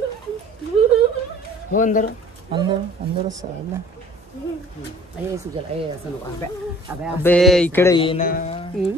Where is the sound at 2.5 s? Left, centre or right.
Centre.